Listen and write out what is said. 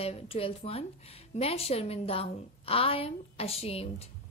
12th one, मैं शर्मिंदा हूँ। I am ashamed.